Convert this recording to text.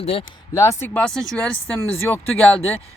Lastik basınç uyarı sistemimiz yoktu, geldi.